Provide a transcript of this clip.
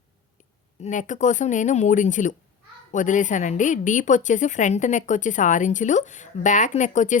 Neck కోసం నేను 3 ఇంచులు వదిలేసానండి. డీప్ వచ్చేసి ఫ్రంట్ నెక్ వచ్చేసి 6 ఇంచులు, బ్యాక్ నెక్ వచ్చేసి